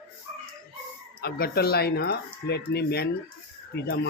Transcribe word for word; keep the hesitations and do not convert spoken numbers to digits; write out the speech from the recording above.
આ ગટર લાઈન, હા, ફ્લેટની મેન ત્રીજા.